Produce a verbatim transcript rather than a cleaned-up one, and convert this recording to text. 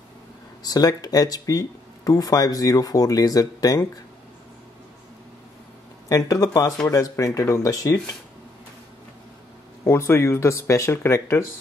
Select H P two five zero four laser tank. Enter the password as printed on the sheet. Also use the special characters.